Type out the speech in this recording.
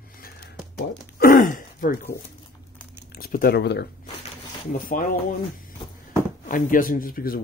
But very cool. Let's put that over there. And the final one, I'm guessing just because of